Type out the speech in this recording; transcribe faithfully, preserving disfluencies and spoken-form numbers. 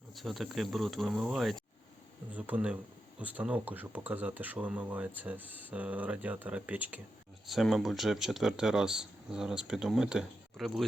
Оце такий бруд вимивається. Зупинив установку, щоб показати, що вимивається з е, радіатора печки. Це, мабуть, вже в четвертий раз зараз піду мити. Приблизно.